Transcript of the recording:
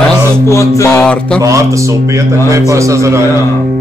Bārta. Bārta Supieta Liepājas ezerā, jā.